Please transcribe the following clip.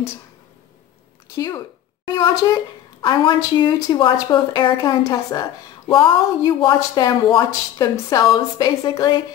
Cute. When you watch it, I want you to watch both Erica and Tessa. While you watch them watch themselves, basically,